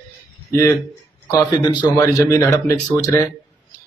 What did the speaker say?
ये काफ़ी दिन से हमारी ज़मीन हड़पने की सोच रहे हैं।